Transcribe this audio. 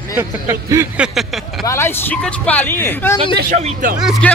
Vai lá, estica de palinha. Então deixa eu ir, então.